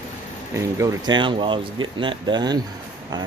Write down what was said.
And go to town. While I was getting that done, I